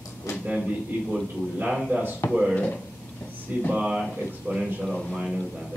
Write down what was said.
Will then be equal to lambda squared c bar exponential of minus lambda.